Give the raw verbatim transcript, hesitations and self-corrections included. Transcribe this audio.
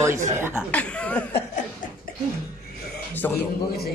ボイスや。一言。